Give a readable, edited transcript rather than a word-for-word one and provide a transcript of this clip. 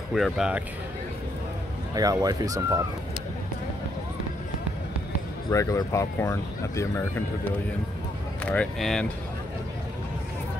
We are back. I got wifey some popcorn. Regular popcorn at the American Pavilion. All right, and